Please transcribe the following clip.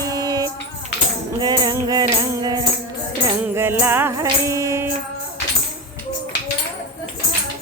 रंग रंग रंग रंगला हरी.